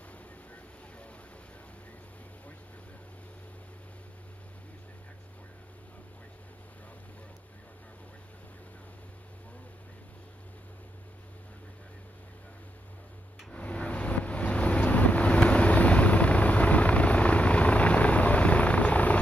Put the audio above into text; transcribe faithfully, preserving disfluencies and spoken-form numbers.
New Jersey shoreline over there, these the oyster beds. We used to export uh, oysters throughout the world. New York Harbor oysters were renowned, world famous. Trying to bring that industry back to our.